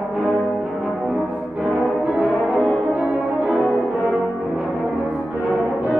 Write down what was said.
(no speech)